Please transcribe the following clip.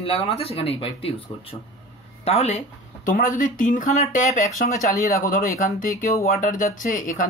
লাগানো আছে, সেখানে এই পাইপটি ইউজ করছো। তাহলে তোমরা যদি তিনখানা ট্যাপ একসঙ্গে চালিয়ে রাখো, ধরো এখান থেকেও ওয়াটার যাচ্ছে, এখান।